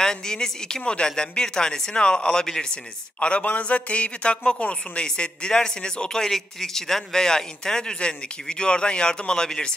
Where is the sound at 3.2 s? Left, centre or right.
Left.